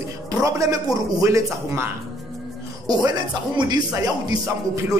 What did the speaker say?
Problem ke hore o hweletsa ho mang? O hweletsa ho modisa ya o disang bophelo.